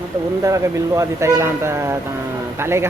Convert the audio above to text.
ಮತ್ತು ಒಂದರಗ ಬಿಲ್ವಾದಿ ತೈಲ ಅಂತ ತಲೆಗೆ.